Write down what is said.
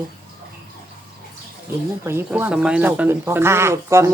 ยืมเงินพ่อใหญ่พวง สมัยนั้น เจ้าเป็นพ่อค้า เพิ่นมีรถก่อน